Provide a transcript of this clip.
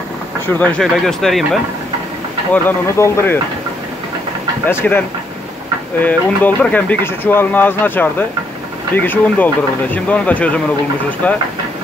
Şuradan şöyle göstereyim ben. Oradan unu dolduruyor. Eskiden un doldururken bir kişi çuvalın ağzını açardı. Bir kişi un doldururdu. Şimdi onu da çözümünü bulmuş usta.